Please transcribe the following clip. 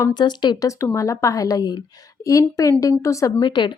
फॉर्मचं status तुम्हाला पाहायला येईल. In pending to submitted.